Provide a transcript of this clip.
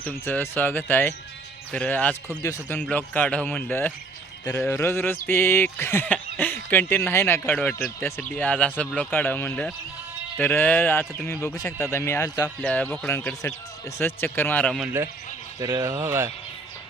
तुमचं स्वागत आहे. तर आज खूप दिवसातून ब्लॉग काढावं म्हणलं, तर रोज रोज ते कंटेंट नाही ना काढू वाटत, त्यासाठी आज असं ब्लॉग काढावं म्हणलं. तर आता तुम्ही बघू शकता, आता मी आलतो आपल्या बोकडांकडे सहज चक्कर मारा म्हणलं. तर हो का.